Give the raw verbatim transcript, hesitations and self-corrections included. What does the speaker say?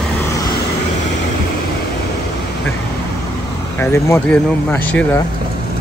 Allez montrer nous marcher là.